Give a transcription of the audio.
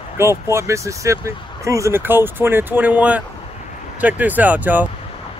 Gulfport, Mississippi, cruising the coast 2021. Check this out, y'all.